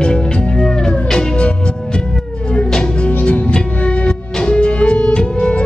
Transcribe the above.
(no speech)